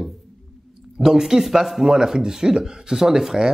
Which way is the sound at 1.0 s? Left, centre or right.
Centre.